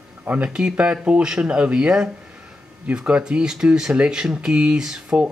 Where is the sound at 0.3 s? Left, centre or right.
Right.